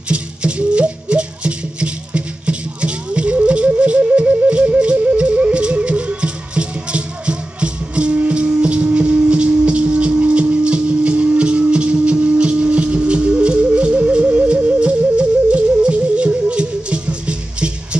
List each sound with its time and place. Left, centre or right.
0.1 s music: right